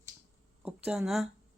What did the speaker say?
없잖아.